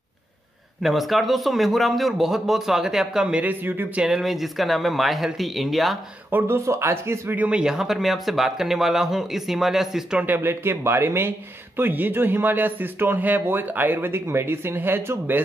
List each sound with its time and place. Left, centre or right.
0.8 s speech: centre
3.6 s speech: right
4.0 s speech: centre
6.3 s speech: right
7.3 s speech: centre
10.2 s speech: right